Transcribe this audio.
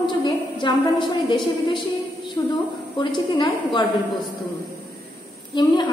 যুগে জামদানি শাড়ি দেশে বিদেশে শুধু পরিচিতি নয়, গর্বের বস্তু। এমনি।